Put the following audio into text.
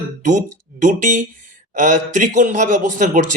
দুটি ত্রিকোণভাবে অবস্থান করছে।